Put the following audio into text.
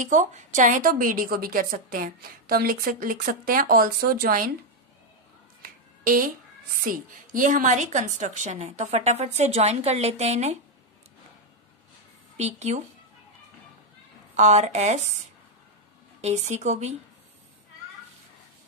को, चाहे तो BD को भी कर सकते हैं। तो हम लिख सकते हैं also join AC। ये हमारी कंस्ट्रक्शन है। तो फटाफट से ज्वाइन कर लेते हैं इन्हें, PQRS AC को भी।